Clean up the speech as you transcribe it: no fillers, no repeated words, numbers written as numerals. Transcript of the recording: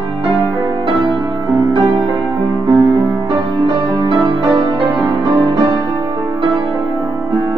(no speech)